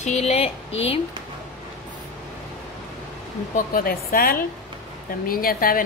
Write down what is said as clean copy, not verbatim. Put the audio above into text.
Chile y un poco de sal. También ya saben.